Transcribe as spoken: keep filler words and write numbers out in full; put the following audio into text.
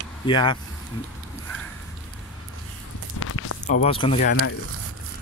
Yeah. I was gonna get an